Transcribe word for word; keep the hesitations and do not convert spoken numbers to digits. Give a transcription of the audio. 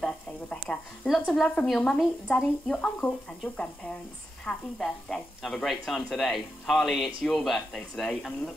Birthday, Rebecca. Lots of love from your mummy, daddy, your uncle and your grandparents. Happy birthday. Have a great time today. Harley, it's your birthday today, and look.